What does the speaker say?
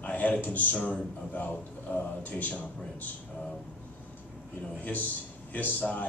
I had a concern about Tayshaun Prince. You know, his size.